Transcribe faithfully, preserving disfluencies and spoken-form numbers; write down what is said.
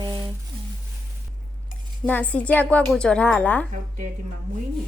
နာစီကြက်ကွက်ကိုကြော်ထားရလား။ ဟုတ်တယ်ဒီမှာမွေးနေ။